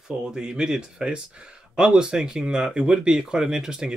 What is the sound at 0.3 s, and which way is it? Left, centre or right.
Speech, centre.